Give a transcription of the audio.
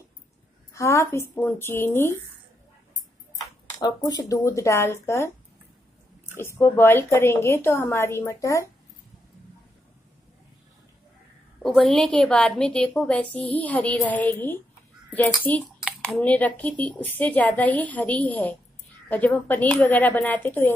Half spoon चीनी और कुछ दूध डालकर इसको बॉईल करेंगे तो हमारी मटर उबलने के बाद में देखो वैसी ही हरी रहेगी जैसी हमने रखी थी, उससे ज़्यादा ये हरी है। और जब हम पनीर वगैरह बनाते तो।